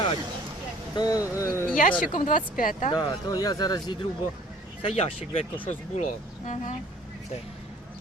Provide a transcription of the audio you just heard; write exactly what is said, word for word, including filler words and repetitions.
То, е, Ящиком двадцять п'ять, так? Да, то я зараз зідру, бо це ящик, видко, щось було. Угу. Це.